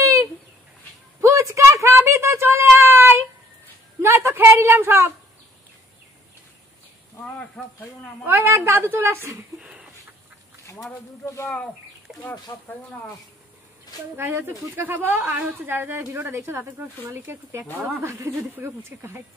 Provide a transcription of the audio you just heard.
ফুচকা খাবি তো চলে আয়, নয়তো খেয়ে নিলাম সব। ওই এক দাদু চলে আসছে। আমারও দুটো দাও, সব খাইও না। গাইস হচ্ছে ফুচকা খাবো, আর হচ্ছে যারা যারা ভিডিওটা দেখছো তাতে করে সোনালীকে একটু ট্যাগ করো, তাতে যদি কেউ ফুচকা খায়।